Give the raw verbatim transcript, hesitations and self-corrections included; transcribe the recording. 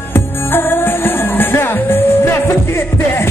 Now, now forget that.